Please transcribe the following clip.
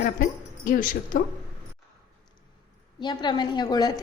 आपण घेऊ शकतो. याप्रमाणे या गोळा.